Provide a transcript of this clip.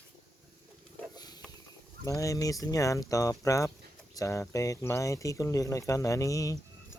ไม่มีสัญญาณตอบรับจากเลขหมายที่คุณเรียกในขณะนี้.